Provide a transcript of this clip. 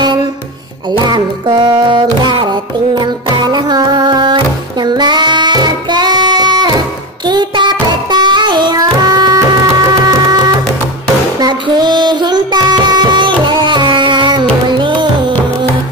Alam kong darating ang panahon na magkakita pa tayo. Maghihintay na lang muli.